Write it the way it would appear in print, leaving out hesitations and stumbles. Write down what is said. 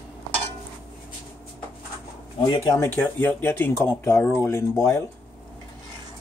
Now you can make your thing come up to a rolling boil.